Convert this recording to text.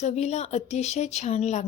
चवीला अतिशय छान लागणार.